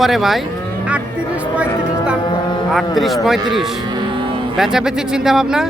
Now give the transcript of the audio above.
পরে ভাই? 38-35 দাম। 38-35। বেচাবেচি চিন্তা ভাবনা?